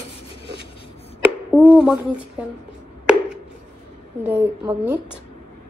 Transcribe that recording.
О, магнитикпен. Мындай магнит.